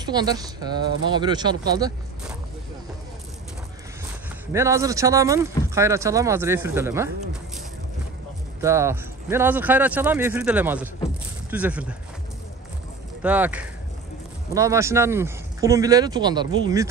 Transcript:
Туугандар, мага бирөө чалып калды. Мен азыр чаламын, кайра чалам, азыр эфирде элем, а? Так, мен азыр кайра чалам, эфирде элем азыр. Түз эфирде. Так. Мына машинанын пулун билели, туугандар. Бул.